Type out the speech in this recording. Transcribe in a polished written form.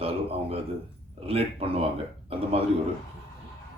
அவங்க அது ரிலேட் பண்ணுவாங்க. அந்த மாதிரி ஒரு.